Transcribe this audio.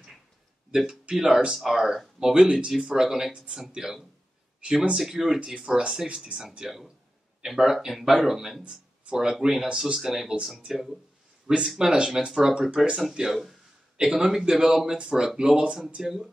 The pillars are mobility for a connected Santiago, human security for a safety Santiago, environment for a green and sustainable Santiago, risk management for a prepared Santiago, economic development for a global Santiago,